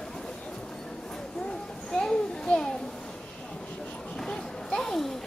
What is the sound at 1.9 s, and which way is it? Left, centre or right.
Children playing, centre.